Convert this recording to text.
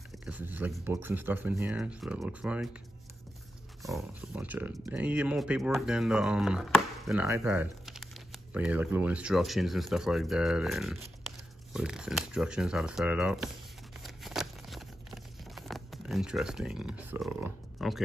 I guess it's just like books and stuff in here. So it looks like. Oh, it's a bunch of, and you get more paperwork than the iPad. But yeah, like little instructions and stuff like that. And what is this? Instructions, how to set it up. Interesting. So, okay.